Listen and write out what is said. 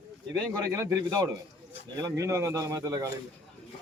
இதையும் குறைக்கலாம், திருப்பி தான் விடுவேன். நீங்களாம் மீன் வாங்க வந்தாலும் மாதிரி தெரியல காலையில்.